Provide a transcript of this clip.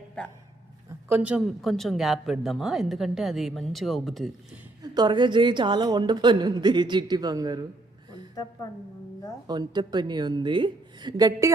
కొంచెం కొంచెం గ్యాప్ పెడదామా, ఎందుకంటే అది మంచిగా ఉబ్బుతుంది. త్వరగా చేయి, చాలా వంట పని ఉంది చిట్టి బంగారు. వంట పని ఉందా? వంట పని ఉంది. గట్టిగా.